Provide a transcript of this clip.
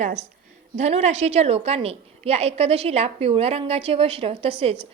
धनुराशीच्या लोकांनी या एकादशीला पिवळ्या रंगाचे वस्त्र तसेच.